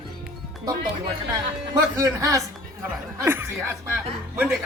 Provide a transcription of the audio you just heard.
ต้องโตอีกวันข้างหน้า เมื่อคืน 50เท่าไหร่54 55เหมือนเด็ก